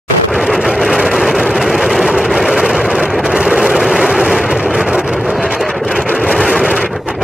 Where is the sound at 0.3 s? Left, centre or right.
Centre.